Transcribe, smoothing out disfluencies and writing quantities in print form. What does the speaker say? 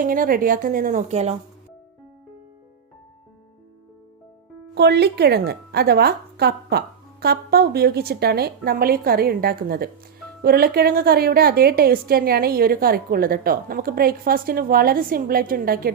എങ്ങനെ റെഡിയാക്കുന്നതെന്ന് നോക്കിയാലോ. കൊള്ളിക്കിഴങ്ങ് അഥവാ കപ്പ ഉപയോഗിച്ചിട്ടാണ് നമ്മൾ ഈ കറി ഉണ്ടാക്കുന്നത്. ഉരുളക്കിഴങ്ങ് കറിയുടെ അതേ ടേസ്റ്റ് തന്നെയാണ് ഈ ഒരു കറിക്കുള്ളത് കേട്ടോ. നമുക്ക് ബ്രേക്ക്ഫാസ്റ്റിന് വളരെ സിമ്പിളായിട്ട് ഉണ്ടാക്കി.